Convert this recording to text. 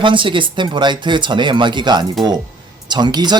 방식의 스템브라이트 전해 연마기가 아니고 전기적